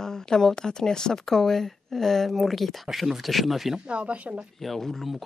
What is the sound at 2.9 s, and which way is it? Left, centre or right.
Speech, centre.